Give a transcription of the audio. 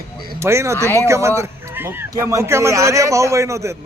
बहीण होती मुख्यमंत्री. मुख्यमंत्री. मुख्यमंत्र्याचे भाऊ बहीण होते.